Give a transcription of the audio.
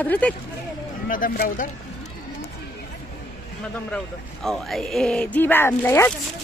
حضرتك؟ مدام روضة. مدام روضة. دي بقى ملايات.